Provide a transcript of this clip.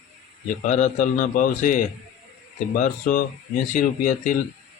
જે કાળા તલના ભાવ છે તે 1280 રૂપિયાથી.